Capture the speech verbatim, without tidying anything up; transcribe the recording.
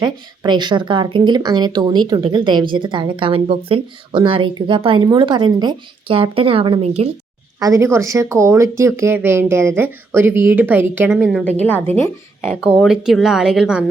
പ്രേക്ഷകർക്ക് ആർക്കെങ്കിലും അങ്ങനെ തോന്നിയിട്ടുണ്ടെങ്കിൽ ദയവ് ചെയ്ത് താഴെ കമൻറ്റ് ബോക്സിൽ ഒന്ന് അറിയിക്കുക. അപ്പോൾ അനുമോൾ പറയുന്നുണ്ട്, ക്യാപ്റ്റൻ ആവണമെങ്കിൽ അതിന് കുറച്ച് ക്വാളിറ്റിയൊക്കെ വേണ്ടേ, അതായത് ഒരു വീട് ഭരിക്കണമെന്നുണ്ടെങ്കിൽ അതിന് ക്വാളിറ്റിയുള്ള ആളുകൾ വന്നാൽ.